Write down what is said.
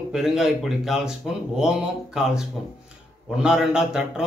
பெருங்காயப்பொடி 1/4 spoon, ஓமம் 1/4 spoon. ஒன்றா ரெண்டாக தட்டுறோம்.